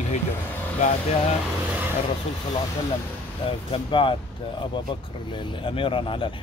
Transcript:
الهجرة. بعدها الرسول صلى الله عليه وسلم كان بعت أبا بكر أميرا على.